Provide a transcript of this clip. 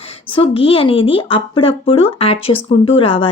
So గీ అనేది అప్పుడప్పుడు add చేసుకుంటూ రావాలి.